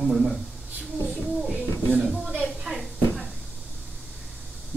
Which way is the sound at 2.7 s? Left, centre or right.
Centre.